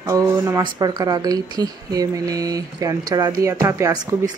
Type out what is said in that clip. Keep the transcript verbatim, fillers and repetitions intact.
और नमाज़ पढ़कर आ गई थी। ये मैंने पैन चढ़ा दिया था, प्याज को भी।